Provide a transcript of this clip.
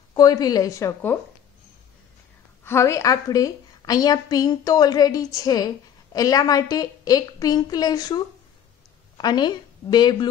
કોઈ બી લઈ શકો. હવે આપણે અહીંયા પિંક તો ઓલરેડી છે, એટલા માટે એક પિંક લઈશું અને બે બ્લુ.